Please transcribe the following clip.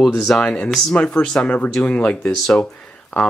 Design, and this is my first time ever doing like this, so